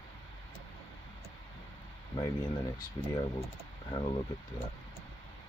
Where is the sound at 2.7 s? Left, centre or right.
Centre.